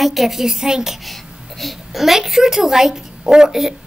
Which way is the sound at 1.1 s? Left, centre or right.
Centre.